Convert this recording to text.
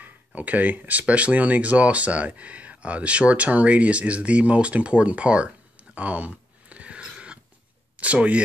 Okay, especially on the exhaust side. The short turn radius is the most important part. So yeah.